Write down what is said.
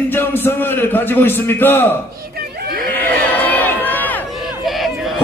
진정성을 가지고 있습니까?